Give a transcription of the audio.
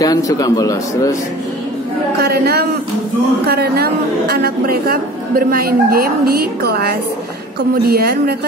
Dan suka bolos. Terus? Karena anak mereka bermain game di kelas. Kemudian mereka